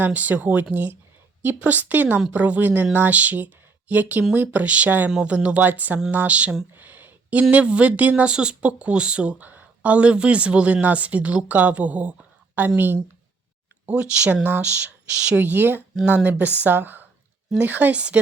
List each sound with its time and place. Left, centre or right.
0.0 s speech: right
6.7 s a sound: right
7.5 s speech: centre
13.8 s speech: centre
15.4 s speech: right